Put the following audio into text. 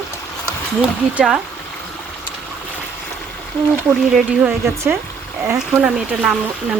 মুরগিটা পুরোপুরি রেডি হয়ে গেছে। এখন আমি এটা নামিয়ে।